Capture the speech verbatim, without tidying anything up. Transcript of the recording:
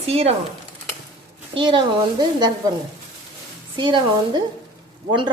சீரகம் சீரகம் வந்து இந்த இருக்கு பாருங்க, சீரகம் வந்து ஒன்றரை.